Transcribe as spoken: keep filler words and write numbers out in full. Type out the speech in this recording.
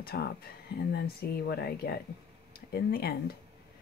Top and then see what I get in the end.